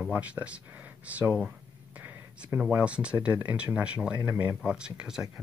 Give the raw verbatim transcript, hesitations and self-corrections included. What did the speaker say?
Watch this. So it's been a while since I did international anime unboxing because I